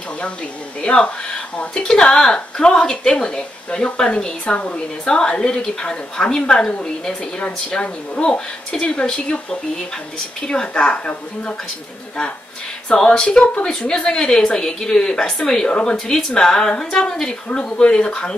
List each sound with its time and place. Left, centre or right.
0.8 s a woman's voice: centre
12.9 s a woman's voice: centre